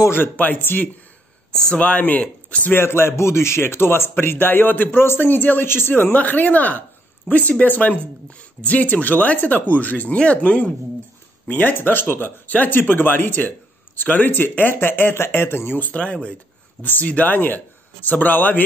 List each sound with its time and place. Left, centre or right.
0.1 s a man's voice: left
1.5 s speech: left
2.7 s a man's voice: left
6.1 s a man's voice: left
15.8 s speech: left